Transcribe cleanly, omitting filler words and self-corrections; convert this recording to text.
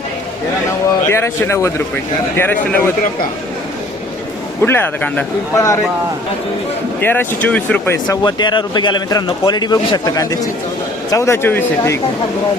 1390 रुपये, 1390. कुठला आहे आता कांदा? 1324 रुपये, 13.25 रुपये गेला मित्रांनो. क्वालिटी बघू शकता कांद्याची. 1424 आहे, ठीक आहे.